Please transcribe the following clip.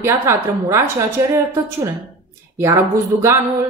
Piatra a tremurat și a cer iertăciune. Iar buzduganul